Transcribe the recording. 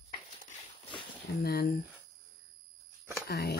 And then I